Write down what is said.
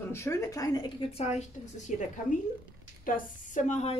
Eine schöne kleine Ecke gezeigt. Das ist hier der Kamin. Das Zimmer heißt.